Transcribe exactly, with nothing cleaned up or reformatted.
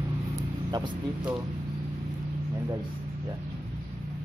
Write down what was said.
Tapos dito, yan guys, yan.